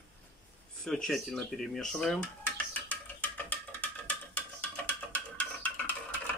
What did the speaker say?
Все тщательно перемешиваем.